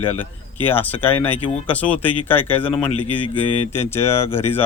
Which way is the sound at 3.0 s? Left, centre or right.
Left.